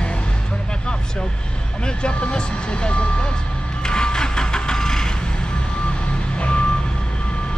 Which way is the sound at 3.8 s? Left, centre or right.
Centre.